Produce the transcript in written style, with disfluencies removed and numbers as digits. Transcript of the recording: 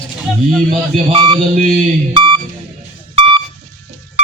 ಈ ಮಧ್ಯಭಾಗದಲ್ಲಿ.